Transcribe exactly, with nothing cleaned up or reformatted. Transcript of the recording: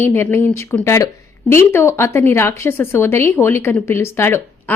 నిర్ణయించుకుంటాడు. దీంతో అతని రాక్షస సోదరి హోలికను పిలుస్తాడు.